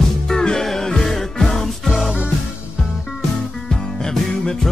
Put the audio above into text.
Yeah, here comes trouble. Have you met trouble?